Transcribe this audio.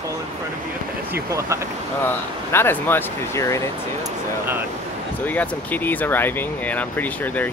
In front of you as you walk. Not as much because you're in it too. So we got some kiddies arriving, and I'm pretty sure they're